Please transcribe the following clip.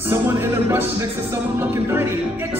Someone in a rush next to someone looking pretty.